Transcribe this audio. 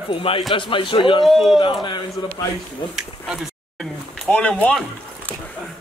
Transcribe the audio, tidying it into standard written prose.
Mate, let's make sure you don't fall down there into the basement. I just all in one.